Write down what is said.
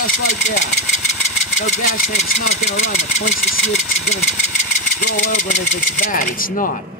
Just like that. No gas tank, it's not going to run. The points to see if it's going to roll over and if it's bad. It's not.